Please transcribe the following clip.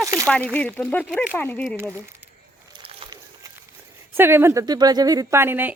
असेल पाणी विहिरीत, पण भरपूर आहे पाणी विहिरीमध्ये. सगळे म्हणतात पिपळाच्या विहिरीत पाणी नाही.